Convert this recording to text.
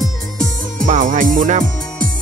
Bảo hành 1 năm.